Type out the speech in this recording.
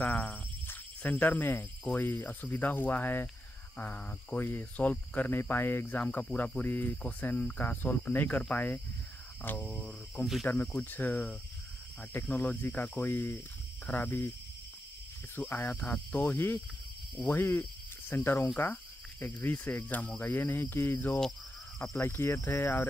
का सेंटर में कोई असुविधा हुआ है, कोई सॉल्व कर नहीं पाए, एग्ज़ाम का पूरा पूरी क्वेश्चन का सॉल्व नहीं कर पाए और कंप्यूटर में कुछ टेक्नोलॉजी का कोई खराबी इशू आया था, तो ही वही सेंटरों का एक री से एग्ज़ाम होगा। ये नहीं कि जो अप्लाई किए थे और।